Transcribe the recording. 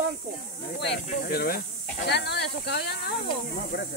Ya no, de socado ya no.